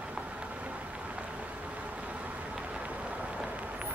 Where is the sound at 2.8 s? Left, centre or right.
Right.